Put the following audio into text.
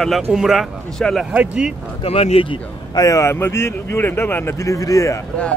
الله عمرة، إن شاء الله حجي كمان يجي. أيوة، ما بيورم ده ما نبيل فيديو.